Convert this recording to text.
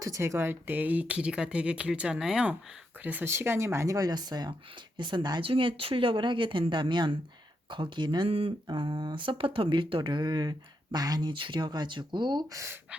제거할 때 이 길이가 되게 길잖아요. 그래서 시간이 많이 걸렸어요. 그래서 나중에 출력을 하게 된다면 거기는 서포터 밀도를 많이 줄여 가지고.